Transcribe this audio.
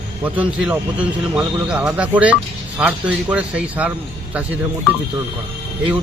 পচনশীল অপচনশীল মালগুলোকে আলাদা করে সার তৈরি করে সেই সার চাষিদের মধ্যে বিতরণ করা। এই।